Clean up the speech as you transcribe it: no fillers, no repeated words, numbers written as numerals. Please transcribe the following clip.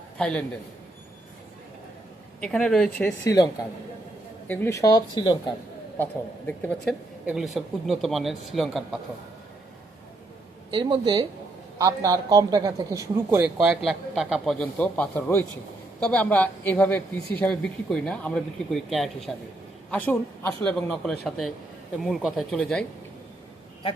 থাইল্যান্ডের। এখানে রয়েছে শ্রীলঙ্কার, এগুলি সব শ্রীলঙ্কার পাথর দেখতে পাচ্ছেন, এগুলি সব উন্নত মানের শ্রীলঙ্কার পাথর। এর মধ্যে আপনার কম টাকা থেকে শুরু করে কয়েক লাখ টাকা পর্যন্ত পাথর রয়েছে। তবে আমরা এভাবে পিস হিসাবে বিক্রি করি না, আমরা বিক্রি করি ক্যারেট হিসাবে। আসুন আসল এবং নকলের সাথে মূল কথায় চলে যাই।